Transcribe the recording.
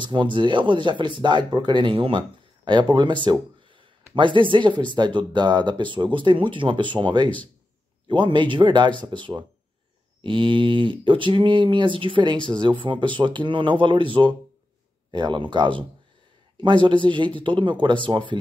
Que vão dizer, eu vou desejar felicidade porcaria nenhuma. Aí o problema é seu. Mas deseja a felicidade da pessoa. Eu gostei muito de uma pessoa uma vez. Eu amei de verdade essa pessoa. E eu tive minhas indiferenças. Eu fui uma pessoa que não valorizou ela, no caso. Mas eu desejei de todo o meu coração a felicidade.